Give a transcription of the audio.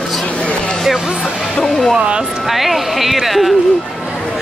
It was the worst. I hate it.